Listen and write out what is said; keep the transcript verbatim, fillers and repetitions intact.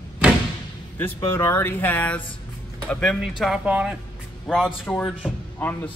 This boat already has a bimini top on it, rod storage on the